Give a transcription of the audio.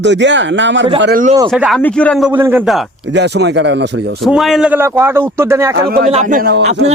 দিয়া না আমার ঘরের লোক। সেটা আমি কি রাখবো বলেন কেনটা? যা সময় কাটাও না, সরে যাও, সরে যাও। সময় লাগলে কথাটা উত্তর দেন এখানে করলেন আপনি। জানি না, আপনি।